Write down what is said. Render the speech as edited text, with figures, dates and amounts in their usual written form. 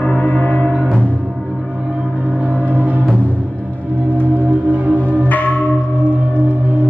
(no speech)